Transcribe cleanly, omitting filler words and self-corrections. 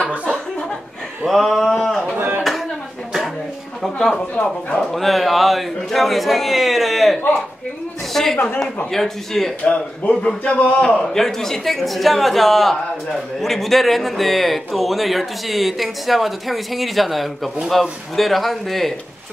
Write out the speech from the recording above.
와. 오늘 벽자 벽자 벽자. 오늘 태형이 생일에 생일빵 생일빵. 12시 야, 뭘 벽 잡아? 12시 땡 치자마자 우리 무대를 했는데 또 오늘 12시 땡 치자마자 태형이 생일이잖아요. 그러니까 뭔가 무대를 하는데.